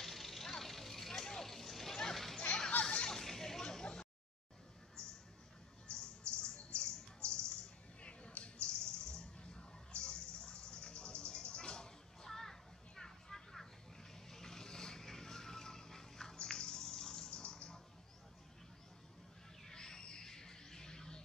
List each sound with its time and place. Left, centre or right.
0.0 s vehicle: centre
2.8 s a sound: left
3.1 s a sound: centre
5.9 s bird: left
7.2 s music: left
8.0 s bird: left; by 13.7 s centre
14.3 s vehicle: centre
16.3 s bathtub: centre
17.4 s a sound: left
19.6 s bird: centre